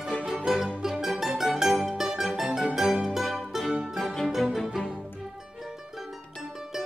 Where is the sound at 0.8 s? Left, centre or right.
Centre.